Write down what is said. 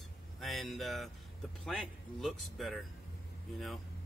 And the plant looks better, you know.